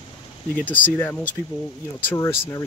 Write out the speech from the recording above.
You get to see that. Most people, you know, tourists and everything.